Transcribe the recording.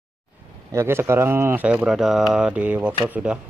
Ya guys, sekarang saya berada di workshop sudah.